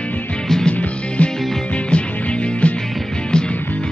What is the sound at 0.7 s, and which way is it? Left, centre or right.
Music, left.